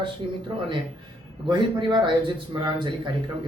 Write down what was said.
શ્રી મિત્રો અને ગોહિલ પરિવાર આયોજિત સ્મરણાંજલિ કાર્યક્રમ.